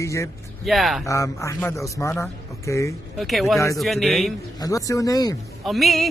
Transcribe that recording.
Egypt. Yeah. Ahmed Osmana. Okay. The guide Okay, what is your of today. name? And what's your name? Oh, me?